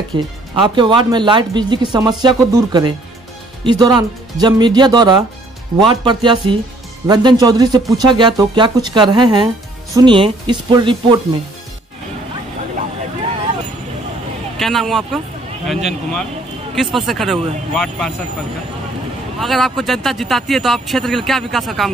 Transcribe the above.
रखे, आपके वार्ड में लाइट बिजली की समस्या को दूर करें। इस दौरान जब मीडिया द्वारा वार्ड प्रत्याशी रंजन चौधरी से पूछा गया तो क्या कुछ कर रहे हैं, सुनिए इस पूरी रिपोर्ट में। क्या नाम हुआ आपका? रंजन कुमार। किस पद से खड़े हुए हैं? वार्ड पार्षद पद का। अगर आपको जनता जिताती है तो आप क्षेत्र के लिए क्या विकास का काम?